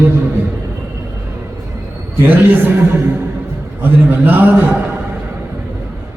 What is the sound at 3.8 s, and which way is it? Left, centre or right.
Speech, right.